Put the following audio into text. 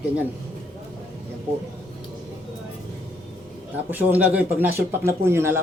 Ganyan. Yan po. Tapos so ang gagawin, pag nasulpak na po nyo,